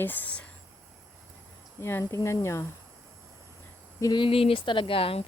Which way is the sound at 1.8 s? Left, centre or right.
Left.